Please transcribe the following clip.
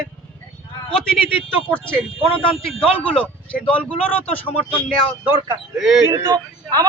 প্রতিনিধিত্ব করছে গণতান্ত্রিক দলগুলো, সেই দলগুলোরও তো সমর্থন নেওয়া দরকার। কিন্তু।